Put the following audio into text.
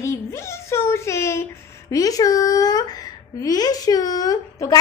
विशु से, विशु विशु। तो।